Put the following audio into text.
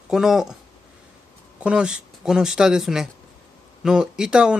この下ですね、の板を。